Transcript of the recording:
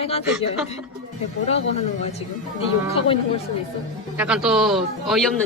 빨간색이어야 돼. 뭐라고 하는 거야 지금? 네 욕하고 있는 걸 수도 있어. 약간 또 어이없는.